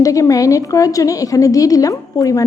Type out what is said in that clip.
এটাকে ম্যারিনেট করার জন্য এখানে দিয়ে দিলাম পরিমাণ।